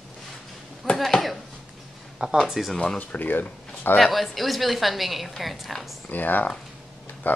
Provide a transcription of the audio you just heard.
What about you? I thought season 1 was pretty good. It was really fun being at your parents' house. Yeah. That